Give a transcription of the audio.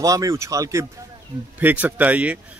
हवा में उछाल के फेंक सकता है ये।